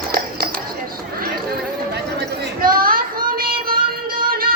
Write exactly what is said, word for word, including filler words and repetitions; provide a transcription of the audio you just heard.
প্রথমে বন্দনা।